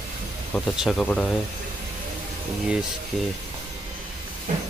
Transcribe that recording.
बहुत अच्छा कपड़ा है। ये इसके।